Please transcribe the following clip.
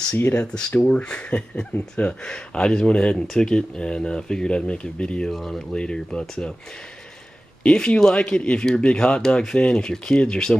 See it at the store, and I just went ahead and took it and figured I'd make a video on it later. But if you like it, if you're a big hot dog fan, if your kids or someone